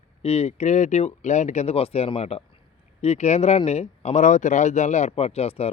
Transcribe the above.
ఈ creative land కిందకు వస్తాయన్నమాట. ఈ కేంద్రాన్ని అమరావతి రాజధానిలో ఏర్పాటు చేస్తారు.